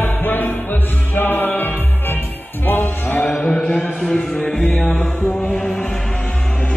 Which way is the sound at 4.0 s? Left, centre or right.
Centre.